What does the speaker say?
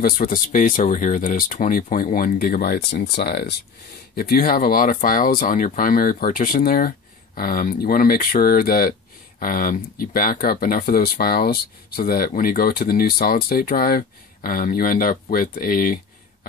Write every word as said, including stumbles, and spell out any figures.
Us with a space over here that is twenty point one gigabytes in size. If you have a lot of files on your primary partition there, um, you want to make sure that um, you back up enough of those files so that when you go to the new solid state drive, um, you end up with a